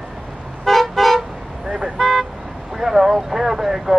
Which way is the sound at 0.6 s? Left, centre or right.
Centre.